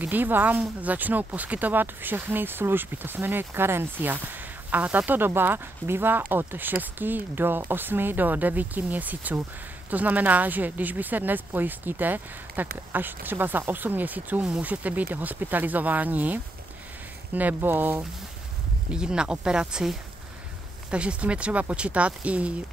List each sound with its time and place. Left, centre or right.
0.0 s speech: right
18.9 s speech: centre